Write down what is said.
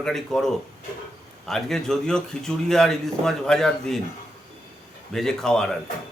তরকারি করো। আজকে যদিও খিচুড়ি আর ইলিশ মাছ ভাজার দিন, ভেজে খাওয়ার আর কি।